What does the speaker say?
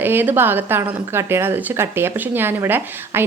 ഏത് ഭാഗത്താണോ നമുക്ക് കട്ട് ചെയ്യണം അത് വെച്ച് കട്ട് ചെയ്യാം. പക്ഷേ ഞാനിവിടെ